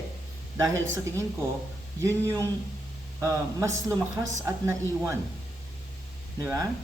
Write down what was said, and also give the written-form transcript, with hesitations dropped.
Dahil sa tingin ko, yun yung mas lumakas at naiwan. Di ba?